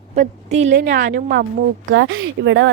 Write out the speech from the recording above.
ചെറുപ്പത്തിൽ ഞാനും മമ്മൂക്ക ഇവിടെ.